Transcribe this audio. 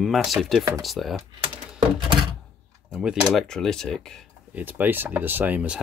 Massive difference there. And with the electrolytic, it's basically the same as